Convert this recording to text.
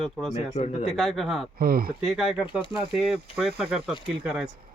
थोडंसं असेल तर ते काय हा, तर ते काय करतात ना, ते प्रयत्न करतात किल करायचं.